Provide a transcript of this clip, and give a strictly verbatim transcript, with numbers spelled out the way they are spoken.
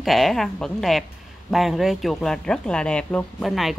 Kể ha, vẫn đẹp. Bàn rê chuột là rất là đẹp luôn. Bên này.